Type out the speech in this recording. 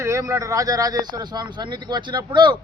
వేములవాడ రాజరాజేశ్వర స్వామి సన్నిధికి వచ్చినప్పుడు.